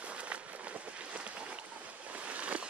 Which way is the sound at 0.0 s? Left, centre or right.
Right.